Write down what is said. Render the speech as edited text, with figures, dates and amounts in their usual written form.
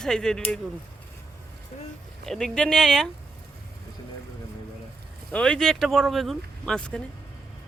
সাইজের বেগুন এদিক দিয়ে নিয়ে আয়া। ওই যে একটা বড় বেগুন মাঝখানে।